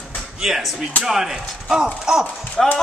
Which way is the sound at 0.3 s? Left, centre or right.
Centre.